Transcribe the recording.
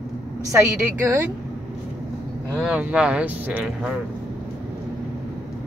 So you did good? Hell no, this shit hurt.